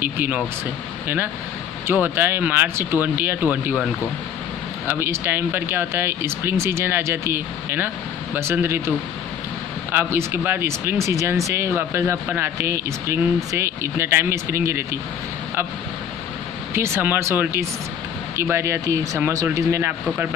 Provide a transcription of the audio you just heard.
Equinox है ना, जो होता है मार्च 20 या 21 को। अब इस टाइम पर क्या होता है, स्प्रिंग सीजन आ जाती है ना, बसंत ऋतु। अब इसके बाद स्प्रिंग सीजन से वापस अपन आते हैं, स्प्रिंग से इतने टाइम में स्प्रिंग ही रहती। अब फिर समर सोल्टिस की बारी आती है। समर सोल्टिस मैंने आपको कल।